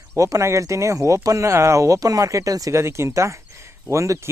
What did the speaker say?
Open ಆಗಿ ಹೇಳ್ತೀನಿ, open ಮಾರ್ಕೆಟಲ್ಲಿ ಸಿಗೋದಕ್ಕಿಂತ ಒಂದು.